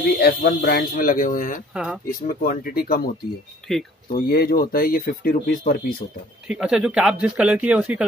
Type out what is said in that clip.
भी F1 brands में लगे हुए हैं। हाँ। इसमें क्वांटिटी कम होती है। ठीक। तो ये जो होता है ये 50 रुपीज पर पीस होता है। ठीक। अच्छा, जो कैप जिस कलर की है उसकी।